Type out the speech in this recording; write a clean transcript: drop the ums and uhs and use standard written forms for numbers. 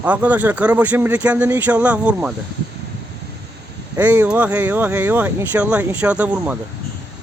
Arkadaşlar Karabaş'ın biri kendini inşallah vurmadı. Eyvah eyvah eyvah, inşallah inşaata vurmadı.